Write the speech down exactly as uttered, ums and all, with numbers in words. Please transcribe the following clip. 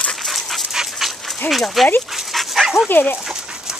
Here you go. Ready? Go get it.